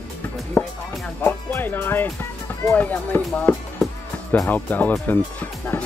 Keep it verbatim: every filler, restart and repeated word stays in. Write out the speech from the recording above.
To help the elephant.